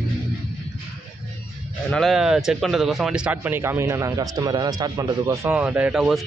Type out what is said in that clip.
அதனால் செக் பண்ணுறதுக்கோசம் வண்டி ஸ்டார்ட் பண்ணி காமிங்கண்ணா நாங்கள் கஸ்டமர். அதனால் ஸ்டார்ட் பண்ணுறதுக்கோசம் டைரெக்டாக ஓஸ்.